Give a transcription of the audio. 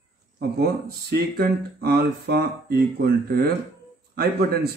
அப்போது secant alpha equal to hypotenuse.